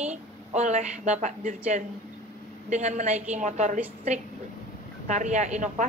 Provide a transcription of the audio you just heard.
Oleh Bapak Dirjen dengan menaiki motor listrik karya inovasi.